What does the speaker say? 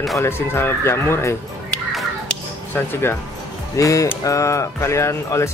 Olesin salep jamur, Sansiga. Ini kalian olesin.